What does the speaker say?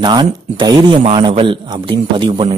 நான் தைரியமானவள் அப்படின்னு பதிவு பண்ணுங்க.